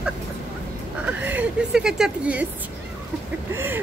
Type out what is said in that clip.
И все хотят есть.